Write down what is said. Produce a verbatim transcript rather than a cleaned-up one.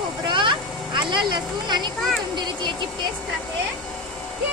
खोबरं, आलं, लसूण आणि कोथिंबीरची याची पेस्ट आहे.